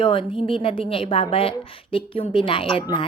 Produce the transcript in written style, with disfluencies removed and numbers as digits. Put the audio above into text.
Yon, hindi na din niya ibabalik yung binayad natin.